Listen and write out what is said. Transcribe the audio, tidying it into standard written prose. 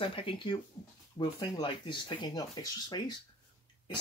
Packing cube will think like this is taking up extra space. It's